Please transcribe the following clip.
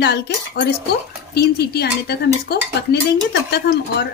डाल के और इसको 3 सीटी आने तक हम इसको पकने देंगे। तब तक हम और